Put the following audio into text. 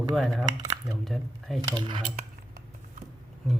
ด้วยนะครับ เดี๋ยวผมจะให้ชมนะครับ นี่